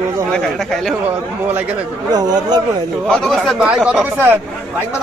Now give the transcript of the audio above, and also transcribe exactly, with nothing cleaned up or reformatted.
এটা খাইলে মো লাগে থাকবে। কত কইছেন ভাই, কত কইছেন?